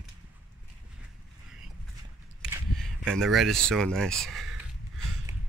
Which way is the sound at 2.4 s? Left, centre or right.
Centre.